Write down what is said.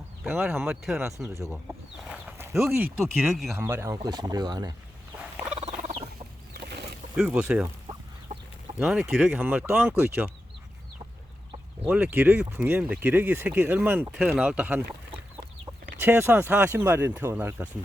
병아리 한 마리 태어났습니다. 저거. 여기 또 기러기가 한 마리 안고 있습니다. 요 안에. 여기 보세요. 요 안에 기러기 한 마리 또 안고 있죠. 원래 기러기 풍년입니다. 기러기 새끼 얼마나 태어나올 때 한 최소한 40마리는 태어날 것 같습니다.